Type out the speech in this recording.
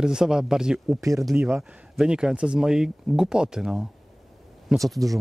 Kryzysowa, bardziej upierdliwa, wynikająca z mojej głupoty, no. No co tu dużo.